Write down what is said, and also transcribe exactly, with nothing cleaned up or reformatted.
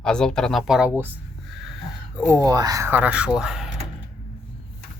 А завтра на паровоз. О, хорошо.